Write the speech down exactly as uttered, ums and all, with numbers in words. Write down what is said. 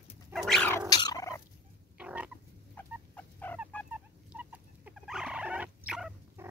(no speech)